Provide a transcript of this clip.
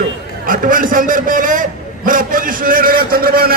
అటువంటి సందర్భంలో మరి అపోజిషన్ లీడర్ గారు చంద్రబాబు.